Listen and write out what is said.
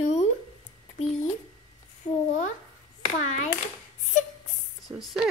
2, 3, 4, 5, 6. So 6.